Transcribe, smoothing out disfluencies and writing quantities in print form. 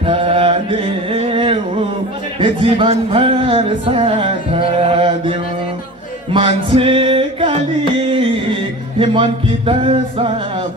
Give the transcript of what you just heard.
देऊ, हे जीवनभर साथ देऊ। मान्छे काली हे मन कि त।